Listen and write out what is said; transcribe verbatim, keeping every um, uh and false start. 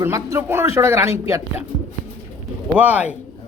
মাত্র পনেরোশো টাকা রানিং পেয়ারটা। ও ভাই।